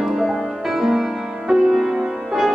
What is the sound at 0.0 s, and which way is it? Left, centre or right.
Music, centre.